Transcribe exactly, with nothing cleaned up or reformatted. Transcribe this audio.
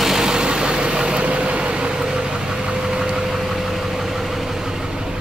(no speech)